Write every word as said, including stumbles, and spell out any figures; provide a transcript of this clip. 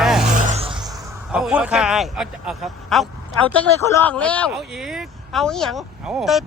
ขอบคุณค่ะ เอาเอาครับ เอาเอาจังเลยเขาลองแล้ว เอาอีก เอาอีหยัง เอา แต่